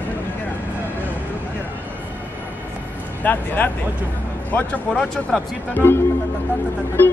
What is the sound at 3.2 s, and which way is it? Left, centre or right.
Speech, left.